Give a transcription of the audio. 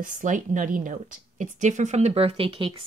A slight nutty note. It's different from the birthday cakes.